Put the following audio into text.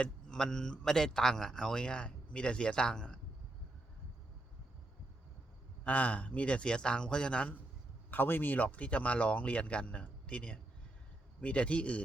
มันไม่ได้ตังค์อ่ะเอาง่ายๆมีแต่เสียตังค์อ่ะ มีแต่เสียตังค์เพราะฉะนั้นเขาไม่มีหรอกที่จะมาร้องเรียนกันนะที่เนี่ย มีแต่ที่อื่น